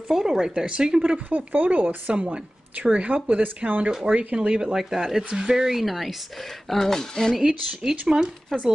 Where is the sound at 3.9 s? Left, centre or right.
Right.